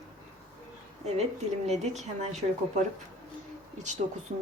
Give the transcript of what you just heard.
Evet, dilimledik. Hemen şöyle koparıp iç dokusunu.